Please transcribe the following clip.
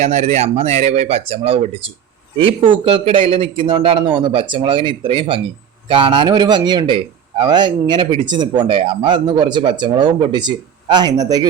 കരുതി അമ്മ നേരെ പോയി പച്ചമുളക് പൊട്ടിച്ചു. ഈ പൂക്കൾക്കിടയിൽ നിൽക്കുന്നോണ്ടാണെന്ന് തോന്നുന്നു പച്ചമുളകിന് ഇത്രയും ഭംഗി. കാണാനും ഒരു ഭംഗിയുണ്ടേ. അവ ഇങ്ങനെ പിടിച്ചു നിൽപ്പോണ്ടേ. അമ്മ അന്ന് കുറച്ച് പച്ചമുളകും പൊട്ടിച്ച് ആ ഇന്നത്തേക്ക്.